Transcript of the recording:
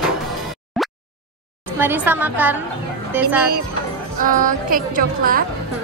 Marisa makan dessert. Ini cake coklat.